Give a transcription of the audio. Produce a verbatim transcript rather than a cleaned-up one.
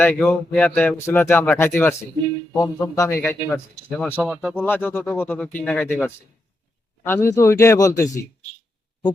কেউ ইয়াতে উসুলাতে আমরা খাইতে পারছি, কম কম দামে খাইতে পারছি। যেমন সমর্থ করলা যতটুকু ততটুকু কিনা খাইতে পারছি। আমি তো ওইটাই বলতেছি। খুব।